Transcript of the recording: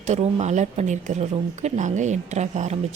Room alert பண்ணியிருக்கிற ரூமுக்கு நாங்கள் என்ட்ராக ஆரம்பிச்சோம்.